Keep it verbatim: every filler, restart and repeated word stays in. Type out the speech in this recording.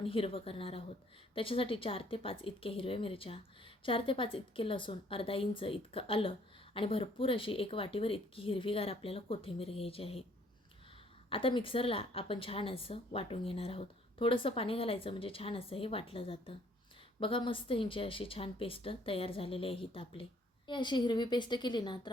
हिरवं करणार आहोत. त्याच्यासाठी चार ते पाच इतके हिरव्या मिरच्या, चार ते पाच इतके लसूण, अर्धा इंच इतकं आलं आणि भरपूर अशी एक वाटीवर इतकी हिरवीगार आपल्याला कोथिंबीर घ्यायची आहे. आता मिक्सरला आपण छान असं वाटून घेणार आहोत. थोडंसं पाणी घालायचं म्हणजे छान असं हे वाटलं जातं. बघा मस्त ह्यांची अशी छान पेस्ट तयार झालेली आहे आपली. अशी हिरवी पेस्ट केली ना तर.